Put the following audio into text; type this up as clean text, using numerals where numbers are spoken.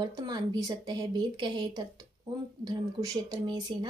वर्तमान भी सत्य है, वेद कहे तत्। ओम धर्म कुरुक्षेत्र में सेना।